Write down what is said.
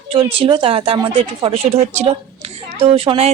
চলছিল, তার মধ্যে একটু ফটোশ্যুট হচ্ছিল। তো সোনাই।